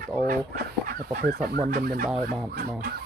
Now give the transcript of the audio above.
អូប្រភេទសត្វមន់មុនដែរបាទបាទ។